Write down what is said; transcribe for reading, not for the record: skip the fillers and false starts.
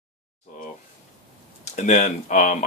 So, and then